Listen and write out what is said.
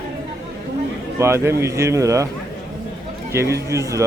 Badem 120 lira. Ceviz 100 lira.